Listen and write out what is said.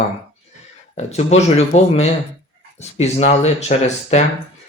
Цю Божу любов ми спізнали через те,